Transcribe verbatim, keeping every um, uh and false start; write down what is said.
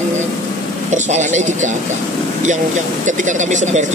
Persoalan etika yang ketika kami sebar.